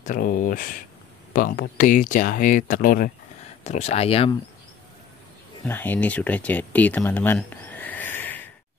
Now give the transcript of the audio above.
Terus bawang putih, jahe, telur, terus ayam. Nah, ini sudah jadi teman-teman.